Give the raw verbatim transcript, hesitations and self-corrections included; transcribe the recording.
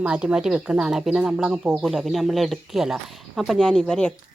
മാറ്റി മാറ്റി വെക്കുന്നതാണ്. പിന്നെ നമ്മളങ്ങ് പോകുമല്ലോ, പിന്നെ നമ്മൾ എടുക്കുകയില്ല. അപ്പം ഞാൻ ഇവരെ.